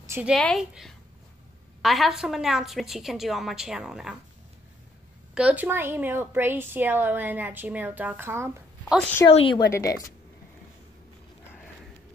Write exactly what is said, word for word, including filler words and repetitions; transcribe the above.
Today, I have some announcements you can do on my channel now. Go to my email, brady c l o n at gmail dot com. I'll show you what it is.